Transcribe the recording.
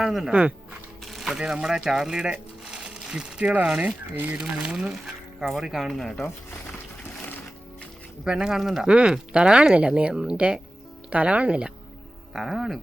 കാണുന്നുണ്ടോ? അപ്പോഴത്തെ നമ്മുടെ ചാർലിയുടെ ഗിഫ്റ്റുകളാണ് ഈ ഒരു 3 കവറിൽ കാണുന്നത് കേട്ടോ. ഇപ്പൊ എന്നെ കാണുന്നുണ്ടോ? തല കാണുന്നില്ല, മറ്റേ തല കാണുന്നില്ല. തല കാണും.